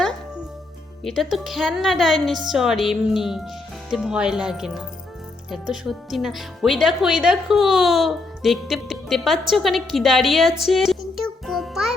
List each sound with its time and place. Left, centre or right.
1.0 s a woman's voice: centre